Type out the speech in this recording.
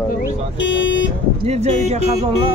Нержавейка qozonlar.